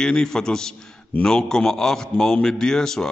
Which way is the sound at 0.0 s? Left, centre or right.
Centre.